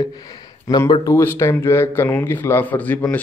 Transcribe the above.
Number 2 इस time जो है कानून की खिलाफ वर्जी पर।